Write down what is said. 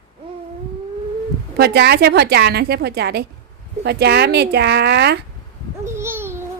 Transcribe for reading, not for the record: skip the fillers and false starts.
พ่อจ๋าใช่พ่อจ๋านะใช่พ่อจ๋าเด้ พ่อจ๋าแม่จ๋า